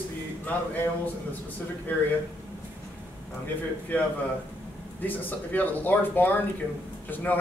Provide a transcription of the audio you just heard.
The amount of animals in the specific area. If you have a large barn, you can just know.